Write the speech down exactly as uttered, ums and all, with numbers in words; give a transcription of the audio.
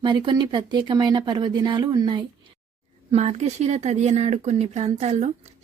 మరికొన్ని ప్రత్యేకమైన పర్వదినాలు ఉన్నాయి. మార్గశిర తదియ నాడు కొన్ని ప్రాంతాల్లో.